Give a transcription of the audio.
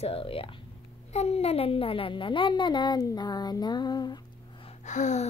So yeah. Na na na na na na na na na na.